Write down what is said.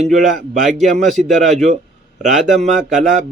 Manjula, Bhagyamma Siddaraju, Radhamma, Kala.